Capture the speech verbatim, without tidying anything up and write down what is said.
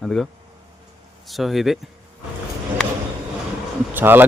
అదిగో. సో ఇది చాలా.